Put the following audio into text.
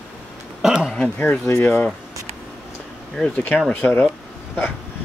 And here's the camera setup.